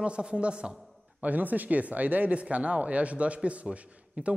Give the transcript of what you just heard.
Nossa fundação. Mas não se esqueça, a ideia desse canal é ajudar as pessoas. Então